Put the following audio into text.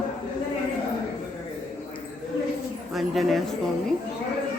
Anjaneya Swamy.